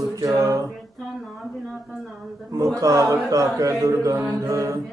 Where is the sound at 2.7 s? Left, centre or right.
Right.